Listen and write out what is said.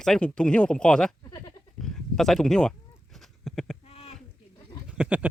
ใส่ถุงหิ้วผมคอซะ ถ้าใส่ถุงหิ้วอ่ะ